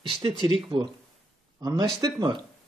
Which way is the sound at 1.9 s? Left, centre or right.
Right.